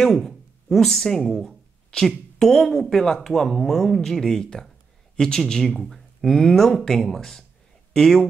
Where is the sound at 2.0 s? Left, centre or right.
Centre.